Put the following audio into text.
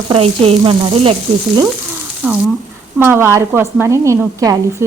Fry చేయమన్నాడు leg పీసులు. మా వారి కోసమని నేను క్యాలీఫ్లవర్.